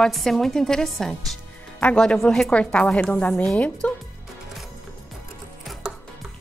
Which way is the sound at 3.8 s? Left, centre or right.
Left.